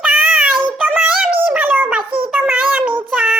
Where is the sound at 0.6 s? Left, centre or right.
Centre.